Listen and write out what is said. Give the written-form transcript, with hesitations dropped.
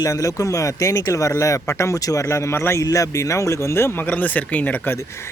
அந்தளவுக்கு தேனீக்கள் வரல, பட்டாம்பூச்சி வரல, அந்த மாதிரிலாம் இல்லை அப்படின்னா உங்களுக்கு வந்து மகரந்த சேர்க்கை நடக்காது.